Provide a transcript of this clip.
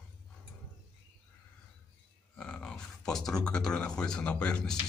В постройку, которая находится на поверхности.